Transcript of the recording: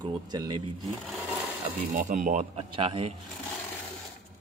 Growth चलने दीजिए। अभी मौसम बहुत अच्छा है।